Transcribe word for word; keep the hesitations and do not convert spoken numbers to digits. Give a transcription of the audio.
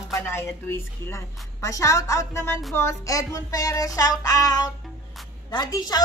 Banayad whiskey lang. Pa-shout out naman, boss. Edmund Perez, shout out. Daddy, shout